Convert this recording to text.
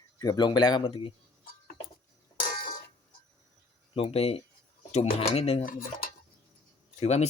เกือบลงไปแล้วครับเมื่อกี้ ลงไปจุ่มหางนิดนึงครับ ถือว่าไม่